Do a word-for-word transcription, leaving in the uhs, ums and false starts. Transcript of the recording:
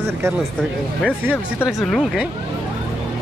Es el Carlos Trejo. Pues sí, sí trae su look, ¿eh?